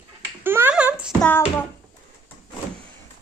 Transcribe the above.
Мама встала.